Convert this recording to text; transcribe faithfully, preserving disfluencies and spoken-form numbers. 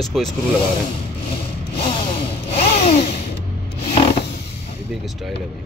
इसको स्क्रू लगा रहे हैं, ये भी एक स्टाइल है भाई।